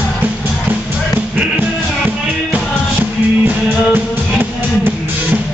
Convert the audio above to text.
If that's the way I see okay.